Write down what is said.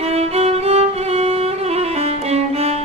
(no speech)